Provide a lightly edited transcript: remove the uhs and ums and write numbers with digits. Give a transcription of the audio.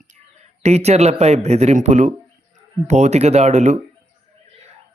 టీచర్లపై బెదిరింపులు, భౌతిక దాడులు.